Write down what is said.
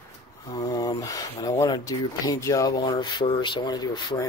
But I want to do a paint job on her first. I want to do a frame.